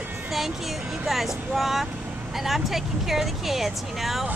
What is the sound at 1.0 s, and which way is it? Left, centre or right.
Speech, centre.